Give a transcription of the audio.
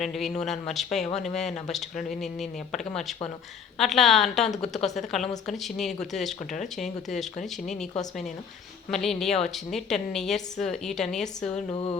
ఫ్రెండ్వి, నువ్వు నన్ను మర్చిపోయావా, నువ్వే నా బెస్ట్ ఫ్రెండ్వి, నేను నిన్ను ఎప్పటికీ మర్చిపోను అట్లా అంటా అంత గుర్తుకొస్తుంది. కళ్ళు మూసుకొని చిన్నిని గుర్తు తెచ్చుకుంటాడు. చిన్నిని గుర్తు తెచ్చుకొని, చిన్ని నీకోసమే నేను మళ్ళీ ఇండియా వచ్చింది. 10 ఇయర్స్, ఈ 10 ఇయర్స్ నువ్వు.